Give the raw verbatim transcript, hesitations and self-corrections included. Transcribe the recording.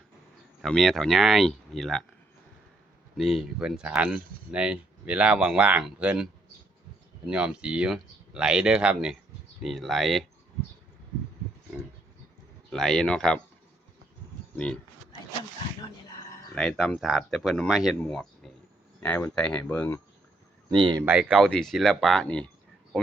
เฒ่าแม่เฒ่ายายนี่ล่ะ นี่เพิ่นสานในเวลาว่างๆเพิ่น เพิ่นย้อมสีไหลเด้อครับนี่ นี่ไหล อืม ไหลเนาะครับ นี่ ไหลตำสาดเนาะนี่ล่ะ ไหลตำถาดแต่เพิ่นเอามาเฮ็ดหมวกนี่ยายเพิ่นใส่ให้เบิ่ง นี่ใบเก่าที่ศิลปะนี่